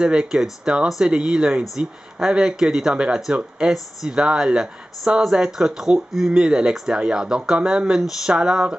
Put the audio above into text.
Avec du temps ensoleillé lundi, avec des températures estivales, sans être trop humide à l'extérieur. Donc quand même une chaleur.